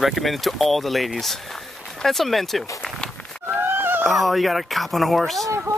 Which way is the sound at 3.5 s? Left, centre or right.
Right.